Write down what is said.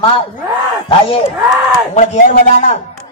தாயே, உங்களுக்கு ஏறுவதானா?